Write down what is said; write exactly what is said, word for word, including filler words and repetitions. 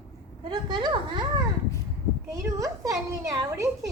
કરો કરો. હા, કર્યું હો, સાનવીને આવડે છે.